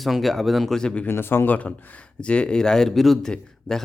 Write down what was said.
সঙ্গে আবেদন করেছে বিভিন্ন সংগঠন যে এই রায়ের বিরুদ্ধে। দেখা।